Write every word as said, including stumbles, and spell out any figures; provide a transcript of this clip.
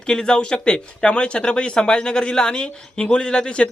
केली जाऊ शकते. त्यामुळे छत्रपती संभाजीनगर जिल्हा आणि हिंगोली जिल्ह्यातील शेतकरी.